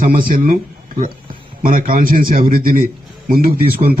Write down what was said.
సమస్యలను, మన కాన్స్టిట్యున్సీ అభివృద్ధిని ముందుకు తీసుకొని.